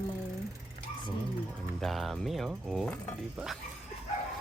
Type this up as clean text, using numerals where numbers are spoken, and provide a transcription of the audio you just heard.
Oh, ang dami oh. Oh, di ba?